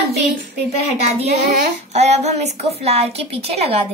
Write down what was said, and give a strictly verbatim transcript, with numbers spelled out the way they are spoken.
पे, पेपर हटा दिया है और अब हम इसको फ्लावर के पीछे लगा दें।